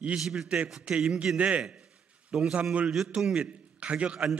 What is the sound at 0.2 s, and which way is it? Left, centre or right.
A man's voice, centre.